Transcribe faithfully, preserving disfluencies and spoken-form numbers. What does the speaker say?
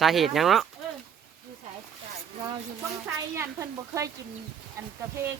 สาเหตุหยังเนาะ เอออยู่ไส สงสัยยันเพิ่นบ่เคยกินอันกาแฟ.